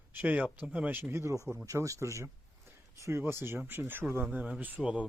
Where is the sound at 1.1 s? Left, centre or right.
Right.